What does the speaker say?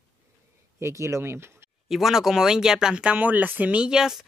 Y aquí lo mismo. Y bueno, como ven, ya plantamos las semillas.